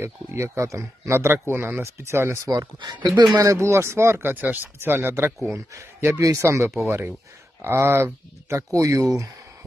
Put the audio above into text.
Яка там, на дракона, на спеціальну сварку. Якби в мене була сварка, ця ж спеціальна дракон, я б її сам би поварив. А такою.